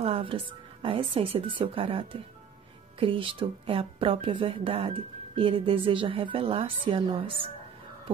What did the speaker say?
Palavras a essência de seu caráter. Cristo é a própria verdade e ele deseja revelar-se a nós.